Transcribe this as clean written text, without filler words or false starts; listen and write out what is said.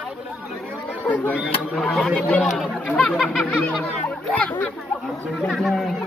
Tendangan untuk lantai 2, untuk lantai 2. Langsung saja.